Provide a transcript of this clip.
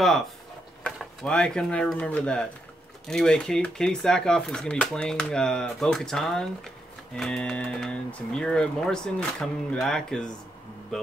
Why couldn't I remember that? Anyway, Katee Sackhoff is going to be playing Bo-Katan, and Temuera Morrison is coming back as